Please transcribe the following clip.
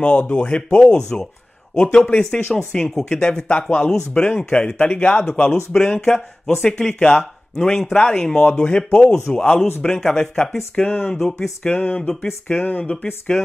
Modo repouso, o teu PlayStation 5, que deve estar com a luz branca, ele tá ligado com a luz branca, você clicar no entrar em modo repouso, a luz branca vai ficar piscando, piscando, piscando, piscando.